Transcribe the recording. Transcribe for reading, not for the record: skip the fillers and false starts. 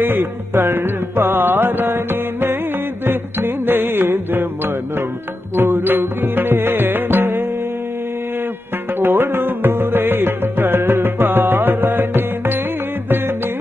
கண் பார நினைந்து நினைந்து மனம் உருகினேனே. ஒரு முறை கண் பார நினைந்து.